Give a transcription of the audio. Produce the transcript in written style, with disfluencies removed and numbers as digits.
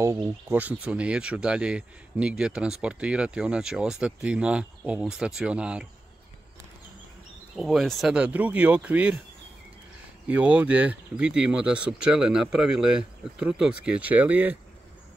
Ovu košnicu neću dalje nigdje transportirati, ona će ostati na ovom stacionaru. Ovo je sada drugi okvir i ovdje vidimo da su pčele napravile trutovske ćelije.